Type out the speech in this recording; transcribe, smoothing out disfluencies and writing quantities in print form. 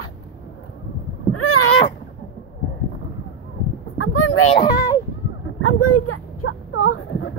I'm going really high. I'm going to get chopped off.